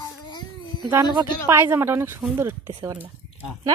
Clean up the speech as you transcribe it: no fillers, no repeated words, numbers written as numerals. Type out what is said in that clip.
জানু পাখি পায়জামাটা অনেক সুন্দর উঠতেছে ওর না।